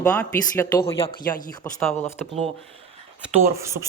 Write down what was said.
Після того, як я їх поставила в тепло, в торф,